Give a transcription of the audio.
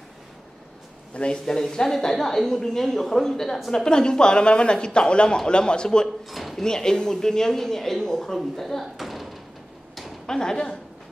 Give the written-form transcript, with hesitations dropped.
Dalam Islam dia tak ada ilmu duniawi, ukhrawi, tak ada. Pernah jumpa mana-mana kitab ulama sebut ini ilmu duniawi, ini ilmu ukhrawi, tak ada. Mana ada?